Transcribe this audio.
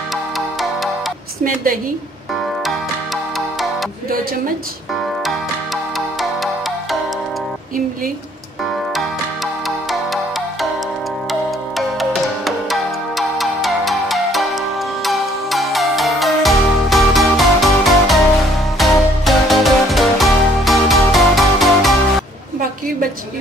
इसमें दही 2 चम्मच, इमली, बाकी बची।